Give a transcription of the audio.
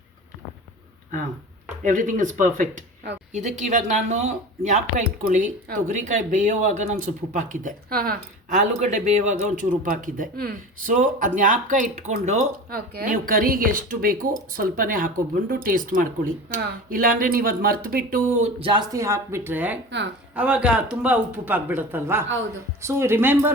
ಹಾಂ, everything is perfect. ಇದಕ್ಕೆ ಇವಾಗ ನಾನು, ಜ್ಞಾಪಕ ಇಟ್ಕೊಳ್ಳಿ, ತೊಗರಿಕಾಯಿ ಬೇಯೋವಾಗ ನಾನು ಸ್ವಲ್ಪ ಉಪ್ಪು ಹಾಕಿದ್ದೆ. ಹಾಂ ಹಾಂ ಆಲೂಗಡ್ಡೆ ಬೇಯುವಾಗ ಒಂಚೂರು ಉಪ್ಪು ಹಾಕಿದ್ದೆ. ಸೊ ಅದು ಜ್ಞಾಪಕ ಇಟ್ಕೊಂಡು ನೀವು ಕರಿಗೆ ಎಷ್ಟು ಬೇಕು ಸ್ವಲ್ಪನೇ ಹಾಕೊಬಿಟ್ಟು ಟೇಸ್ಟ್ ಮಾಡ್ಕೊಳ್ಳಿ. ಇಲ್ಲಾಂದ್ರೆ ನೀವು ಅದು ಮರ್ತು ಬಿಟ್ಟು ಜಾಸ್ತಿ ಹಾಕ್ಬಿಟ್ರೆ ಅವಾಗ ತುಂಬ ಉಪ್ಪು ಉಪ್ಪು ಆಗ್ಬಿಡತ್ತಲ್ವಾ? ಹೌದು. So remember.